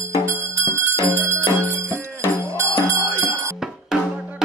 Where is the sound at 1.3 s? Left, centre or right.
Right.